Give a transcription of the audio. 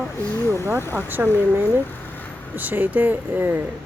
Yiyorlar. Akşam yemeğini şeyde.